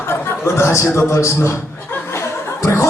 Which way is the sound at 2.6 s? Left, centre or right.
Left.